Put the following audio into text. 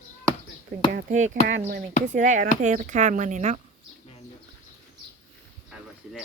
เพิ่นก็เทคานมื้อนี้คือสิได้เอาเนาะเทคานมื้อนี้เนาะ แม่นอยู่ คาดว่าสิแล้